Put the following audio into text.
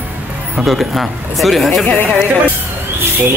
Okay okay. Surya.